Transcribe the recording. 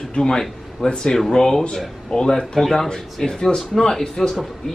To do my, let's say, rows, all that pull downs, it feels, no, it feels,